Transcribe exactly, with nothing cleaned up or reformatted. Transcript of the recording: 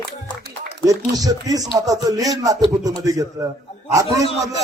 एकवीसशे तीस मताचं लीड नातेपुतेमध्ये घेतलं. अकलूज मधलं.